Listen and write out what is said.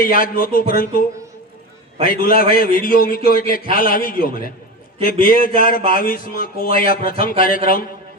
યાદ નહોતું, પરંતુ ભાઈ દુલાભાઈએ વિડીયો મૂક્યો એટલે ખ્યાલ આવી ગયો મને કે 2022માં કોવાયા પ્રથમ કાર્યક્રમ.